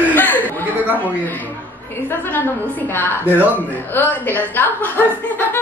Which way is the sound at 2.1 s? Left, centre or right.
Left.